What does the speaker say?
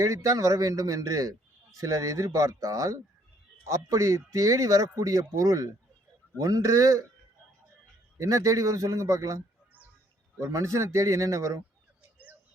தேடித்தான் வர வேண்டும் என்று சிலர் எதிர்பார்த்தால், அப்படி தேடி வரக்கூடிய பொருள் ஒன்று என்ன தேடி வரும் சொல்லுங்க பார்க்கலாம். ஒரு மனுஷனை தேடி என்னென்ன வரும்?